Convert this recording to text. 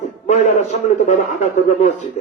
মহিলারা সম্মিলিতভাবে আদা করবে মসজিদে।